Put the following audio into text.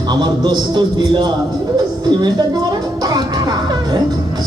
আমার দোস্ত dealer, cement একেবারে টাটকা। হ্যাঁ?